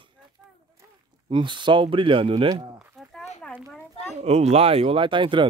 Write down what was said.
Um sol brilhando, né? O Lai tá entrando.